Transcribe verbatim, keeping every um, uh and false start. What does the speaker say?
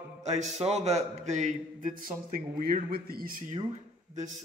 I saw that they did something weird with the E C U. This